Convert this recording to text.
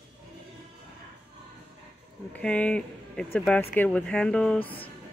Okay, it's a basket with handles.